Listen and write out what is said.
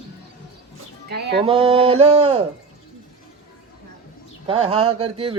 कोमल, काय हा हा करते?